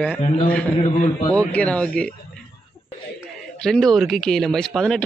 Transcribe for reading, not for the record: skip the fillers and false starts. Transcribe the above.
ஓகேண்ணா, ஓகே. 2 ஓவருக்கு KLM boys 18.